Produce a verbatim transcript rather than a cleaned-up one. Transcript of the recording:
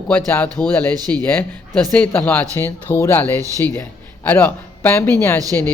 ကွက်ကြားထိုးတာလည်းရှိတယ်တစိတလွှာချင်းထိုးတာလည်းရှိတယ်အဲ့တော့ပန်းပညာရှင်တွေ။